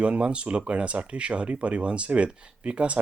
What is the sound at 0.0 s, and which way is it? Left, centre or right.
Speech, right.